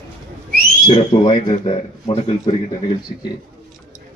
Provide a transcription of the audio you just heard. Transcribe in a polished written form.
சிறப்பு வாய்ந்த இந்த மனுக்கள் பெறுகின்ற நிகழ்ச்சிக்கு.